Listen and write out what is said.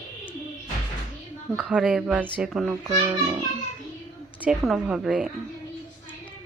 ঘরের বা যে কোনো কারণে যে কোনোভাবে।